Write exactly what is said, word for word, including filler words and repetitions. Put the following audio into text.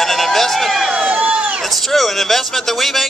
And an investment, it's true, an investment that we make.